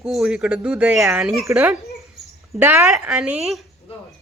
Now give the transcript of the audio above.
इकडं दूध आहे आणि इकडं डाळ आणि.